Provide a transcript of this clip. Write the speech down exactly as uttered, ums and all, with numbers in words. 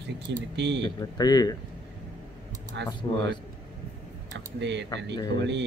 Security Security Password Update and Update. Recovery.